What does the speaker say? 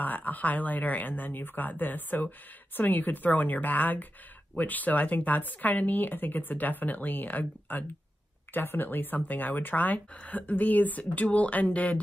Got a highlighter and then you've got this. So something you could throw in your bag, which, so I think that's kind of neat. I think it's a definitely something I would try. These dual-ended